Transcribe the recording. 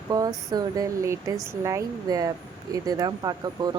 பாஸோட latest live இதுதான் பார்க்க போகிறோம்.